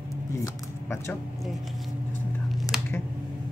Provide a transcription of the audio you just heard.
2 맞죠? 네. 좋습니다. 이렇게.